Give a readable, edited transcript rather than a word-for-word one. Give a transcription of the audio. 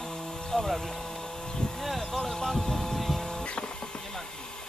Dobra, Nie, wolę panu, bo nie ma.